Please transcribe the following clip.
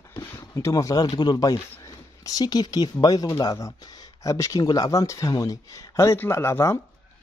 أنتم في الغرب تقولوا البيض، c'est كيف كيف، بيض ولا عظام. باش كي نقول عظام تفهموني. هذا يطلع العظام.